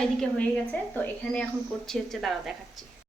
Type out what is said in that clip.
এদিকে হয়ে গেছে, তো এখানে এখন করছি হচ্ছে, দাঁড়াও দেখাচ্ছি।